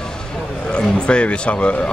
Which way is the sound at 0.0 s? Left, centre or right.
Centre.